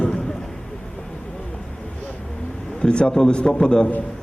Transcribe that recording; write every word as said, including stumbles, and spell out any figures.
тридцятого листопада.